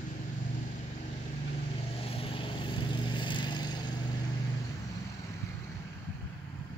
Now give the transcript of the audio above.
(no speech)